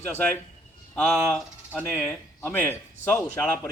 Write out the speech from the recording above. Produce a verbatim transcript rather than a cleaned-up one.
સાહેબ અ, અને અમે સૌ શાળા.